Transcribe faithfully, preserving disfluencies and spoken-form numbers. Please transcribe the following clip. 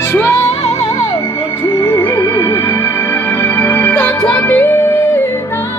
Kodwa mina.